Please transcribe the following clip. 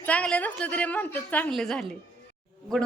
चांगले नसले तरी म्हणतात चांगले झाले. गुड.